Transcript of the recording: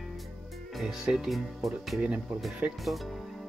Setting que vienen por defecto.